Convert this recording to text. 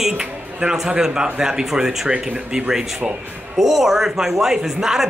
Then I'll talk about that before the trick and be rageful. Or if my wife is not a